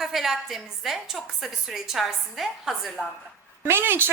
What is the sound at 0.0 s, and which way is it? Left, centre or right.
A woman's voice, centre.